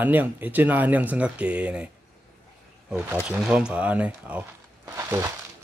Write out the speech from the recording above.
含量，这钠含量算较低的呢。好，保存方法按呢，好，好。